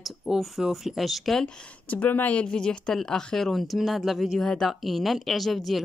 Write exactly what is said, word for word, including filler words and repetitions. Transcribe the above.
وفي, وفي الاشكال. تبعوا معايا الفيديو حتى الأخير، ونتمنى هذا الفيديو هذا ينال الإعجاب ديالكم.